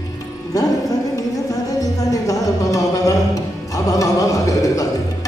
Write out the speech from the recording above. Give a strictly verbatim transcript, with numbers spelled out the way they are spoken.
ग रे सा रे नि रे सा रे नि सा नि धा प म प ध ध प म प म ग रे सा नि।